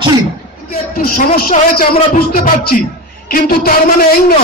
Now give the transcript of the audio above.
একটু সমস্যা হয়েছে আমরা বুঝতে পারছি, কিন্তু তার মানে এই নয়।